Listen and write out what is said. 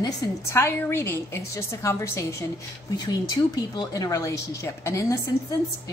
This entire reading is just a conversation between two people in a relationship. And in this instance,